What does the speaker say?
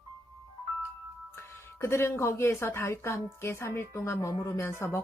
그들은 거기에서 다윗과 함께 3일 동안 머무르면서.